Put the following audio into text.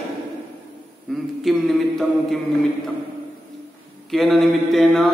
किम निमित्तम किम निमित्तम, केन निमित्तेन।